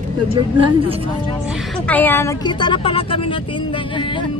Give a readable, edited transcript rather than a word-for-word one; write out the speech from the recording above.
Nag-vlog. Ayan, nagkita na pala kami na tindahan.